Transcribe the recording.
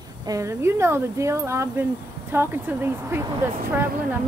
And you know the deal. I've been talking to these people that's traveling. I